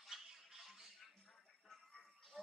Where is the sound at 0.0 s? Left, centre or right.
Centre.